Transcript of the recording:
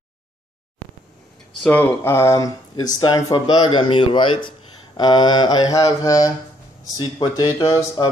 So it's time for burger meal, right? I have sweet potatoes, a